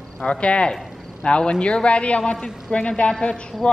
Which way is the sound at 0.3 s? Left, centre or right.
Left.